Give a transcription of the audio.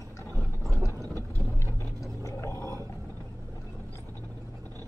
(no speech)